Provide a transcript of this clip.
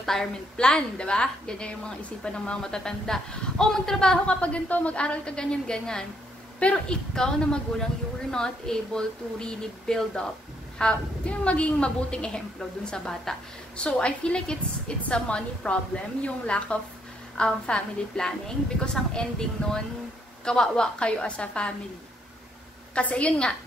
Retirement plan, di ba? Ganyan yung mga isipan ng mga matatanda. Oh, magtrabaho ka pag ganito, mag-aral ka ganyan, ganyan. Pero ikaw na magulang, you were not able to really build up how, yung maging mabuting ehemplo dun sa bata. So, I feel like it's a money problem, yung lack of family planning, because ang ending nun, kawawa kayo as a family. Kasi yun nga,